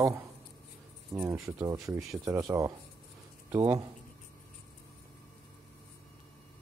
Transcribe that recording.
Nie wiem, czy to oczywiście teraz, o, tu.